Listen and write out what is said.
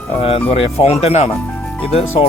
എന്താ പറയുക, ഫൗണ്ടനാണ് ഇത്.